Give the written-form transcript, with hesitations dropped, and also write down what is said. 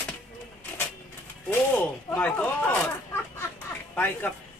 โอ้ my God ไปกับ